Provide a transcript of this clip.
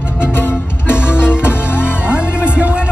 Ándale, pues qué bueno.